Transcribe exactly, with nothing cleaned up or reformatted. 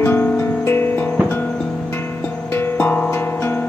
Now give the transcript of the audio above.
(no speech)